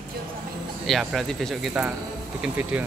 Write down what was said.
Ya, berarti besok kita bikin video.